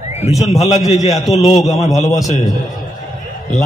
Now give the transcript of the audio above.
ভীষণ ভালো লাগছে যে এত লোক আমায় ভালোবাসে।